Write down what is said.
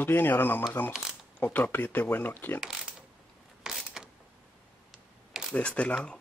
Bien, y ahora nomás damos otro apriete bueno aquí de este lado.